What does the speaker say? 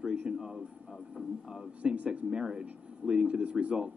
Of same-sex marriage leading to this result.